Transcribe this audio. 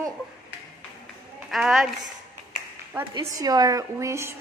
Ags, what is your wish?